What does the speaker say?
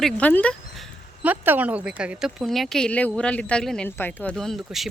ಊರಿಗೆ ಬಂದು ಮತ್ತೆ ತೊಗೊಂಡು ಹೋಗಬೇಕಾಗಿತ್ತು. ಪುಣ್ಯಕ್ಕೆ ಇಲ್ಲೇ ಊರಲ್ಲಿದ್ದಾಗಲೇ ನೆನಪಾಯಿತು, ಅದು ಒಂದು ಖುಷಿ.